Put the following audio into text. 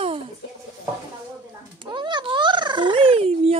Uy, mi.